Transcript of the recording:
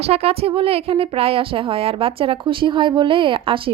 বাসা কাছে বলে এখানে প্রায় আসা হয়, আর বাচ্চারা খুশি হয় বলে আসি।